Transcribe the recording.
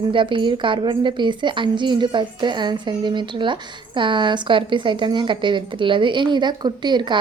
അപ്പോൾ ഈ ഒരു കാർഡ്ബോർഡിന്റെ പീസ് 5 × 10 സെൻറ്റിമീറ്ററുള്ള സ്ക്വയർ പീസായിട്ടാണ് ഞാൻ കട്ട് ചെയ്തെടുത്തിട്ടുള്ളത്. ഇനി ഇതാ കുട്ടി ഒരു.